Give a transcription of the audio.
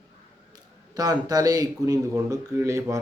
தான் தலையை குனிந்து கொண்டு கீழே.